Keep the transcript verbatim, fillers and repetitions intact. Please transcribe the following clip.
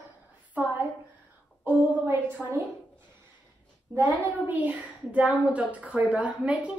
Five, all the way to twenty. Then it'll be downward dog to cobra, making